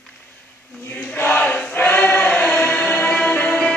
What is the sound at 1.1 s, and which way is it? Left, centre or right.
Chant, left.